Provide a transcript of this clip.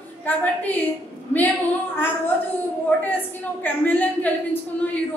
కాబట్టి మేము ఆ రోజు ఓటేసుకుని ఒక ఎమ్మెల్యేని గెలిపించుకున్నాం. ఈ